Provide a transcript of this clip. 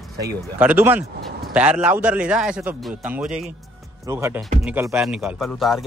सही हो गया। कर दूं बंद? पैर ला उधर ले जा, ऐसे तो तंग हो जाएगी। रुक हट, निकल पैर निकाल। पल उतार के।